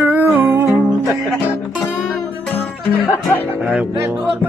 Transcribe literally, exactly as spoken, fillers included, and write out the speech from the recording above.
I want.